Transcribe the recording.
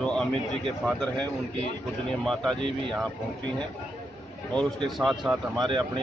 जो अमित जी के फादर हैं उनकी पूजनीय माता जी भी यहाँ पहुँची हैं और उसके साथ साथ हमारे अपने।